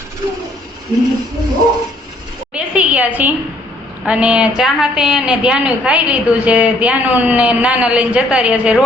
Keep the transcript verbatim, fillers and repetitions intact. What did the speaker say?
બેસી ગયા છીએ અને ચાહતે અને ધ્યાનું ખાઈ લીધું છે. ધ્યાનું ને નાના લઈને જતા રહ્યા છે.